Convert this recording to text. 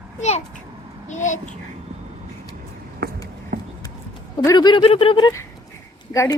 ઉભી ઉભી ઉભી ઉભી ઉભી ગાડી.